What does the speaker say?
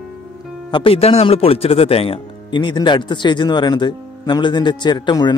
അപ്പോൾ ഇതാണ് നമ്മൾ പൊളിച്ചെടുത്ത തേങ്ങ. ഇനി ഇതിന്റെ അടുത്ത സ്റ്റേജ് എന്ന് പറയുന്നത് നമ്മളിതിന്റെ ചിരട്ട മുഴുവൻ.